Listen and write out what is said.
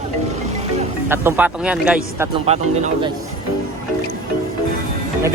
Tatlong patong yan, guys. Tatlong patong din ako, guys.